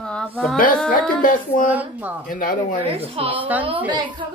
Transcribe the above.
The best, second best one, and the other one is the slug.